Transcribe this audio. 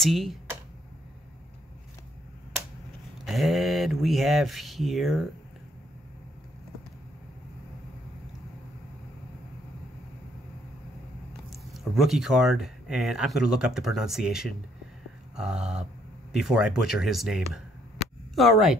And we have here a rookie card, and I'm going to look up the pronunciation before I butcher his name. All right,